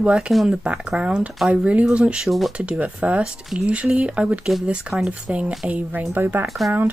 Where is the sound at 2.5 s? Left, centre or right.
Right.